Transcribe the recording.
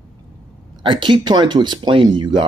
I keep trying to explain to you guys.